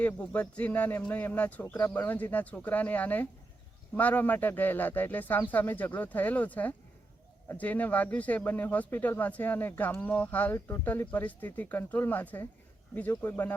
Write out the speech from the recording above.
એ ભૂપતજીના ને એમના છોકરા બળવંતજીના છોકરાને આને મારવા માટે ગયેલા હતા, એટલે સામસામે ઝઘડો થયેલો છે. જેને વાગ્યું છે એ બંને હોસ્પિટલમાં છે અને ગામમાં હાલ ટોટલી પરિસ્થિતિ કંટ્રોલમાં છે. બીજો કોઈ બનાવ.